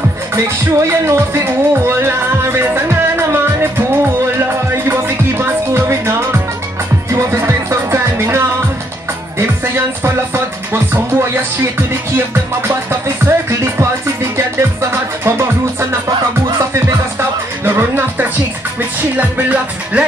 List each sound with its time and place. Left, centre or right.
1.0 s music: right
10.0 s music: right
13.2 s music: right
17.6 s music: right